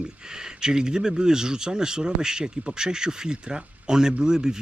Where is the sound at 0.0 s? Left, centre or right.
Right.